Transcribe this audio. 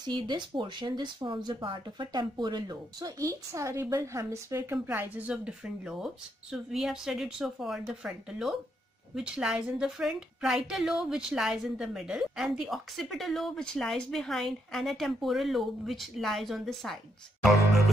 See this portion, this forms a part of a temporal lobe. So each cerebral hemisphere comprises of different lobes. So we have studied so far the frontal lobe, which lies in the front, parietal lobe, which lies in the middle, and the occipital lobe, which lies behind, and a temporal lobe, which lies on the sides. I don't ever.